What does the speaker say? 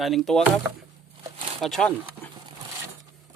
ได้หนึ่งตัวครับ ปลาช่อน